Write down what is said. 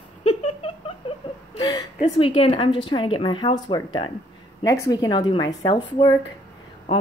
This weekend, I'm just trying to get my housework done. Next weekend, I'll do my self-work, all